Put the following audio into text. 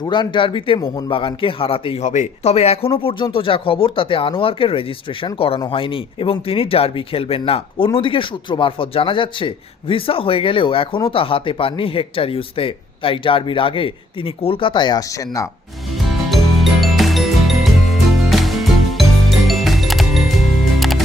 Durand ডার্বিতে মোহনবাগানকে হারাতেই হবে। তবে এখনো পর্যন্ত যা খবর তাতে আনোয়ারকে রেজিস্ট্রেশন করানো হয়নি এবং তিনি ডার্বি খেলবেন না। অন্যদিকে সূত্র মারফত জানা যাচ্ছে, ভিসা হয়ে গেলেও এখনও তা হাতে পাননি হেক্টর ইউস্তে। তাই ডার্বির আগে তিনি কলকাতায় আসছেন না।